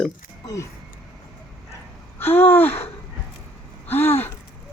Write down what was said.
Ha. Ha.